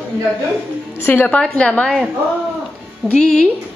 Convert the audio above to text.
Il y en a deux. C'est le père puis la mère. Oh! Guy.